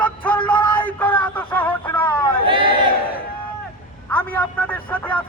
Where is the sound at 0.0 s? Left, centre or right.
Centre.